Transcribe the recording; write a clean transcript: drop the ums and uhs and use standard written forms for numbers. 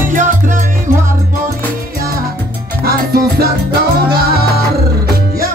Yo traigo armonía a su santo hogar.